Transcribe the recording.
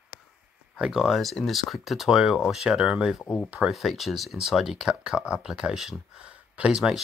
Hey guys, in this quick tutorial I'll show you how to remove all pro features inside your CapCut application. Please make